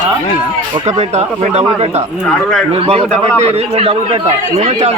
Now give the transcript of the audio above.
ఒక్క పెట్ట, మేము డబుల్ పెట్ట. మీరు బాగా పెట్టి, మేము డబుల్ పెట్ట. మేము ఛాన్స్.